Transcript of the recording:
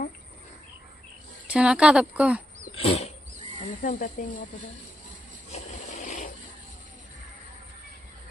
చిన్న కదపుకో. చంపేస్తే ఏం చేస్తుంది?